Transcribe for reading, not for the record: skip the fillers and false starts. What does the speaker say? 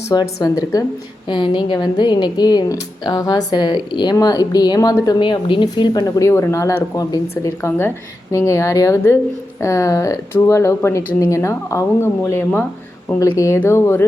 Swords வந்திருக்கு. நீங்கள் வந்து இன்றைக்கி ஆஹா இப்படி ஏமாந்துட்டோமே அப்படின்னு ஃபீல் பண்ணக்கூடிய ஒரு நாளாக இருக்கும் அப்படின்னு சொல்லியிருக்காங்க. நீங்கள் யாரையாவது ட்ரூவாக லவ் பண்ணிட்டு இருந்தீங்கன்னா அவங்க மூலயமா உங்களுக்கு ஏதோ ஒரு